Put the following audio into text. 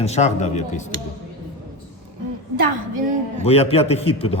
Шах дав якийсь тобі. Да, він Бо я п'ятий хід тут.